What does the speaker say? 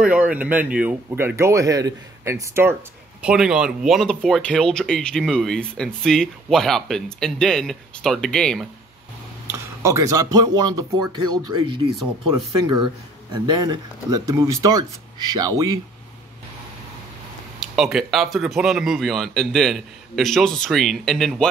We are in the menu. We gotta go ahead and start putting on one of the 4K UltraHD movies and see what happens, and then start the game. Okay, so I put one of the 4K Ultra HD, so I'll put a finger and then let the movie start, shall we? Okay, after they put on the movie on, and then it shows the screen, and then what